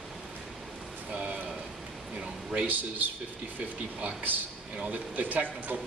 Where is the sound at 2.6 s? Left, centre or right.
Right.